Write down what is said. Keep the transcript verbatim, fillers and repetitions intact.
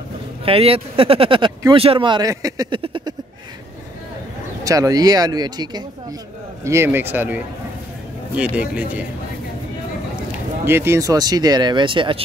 खैरियत? क्यों शर्मा रहे? चलो ये आलू है, ठीक है, ये मिक्स आलू है, ये देख लीजिए, ये तीन सौ अस्सी दे रहे हैं वैसे अच्छी।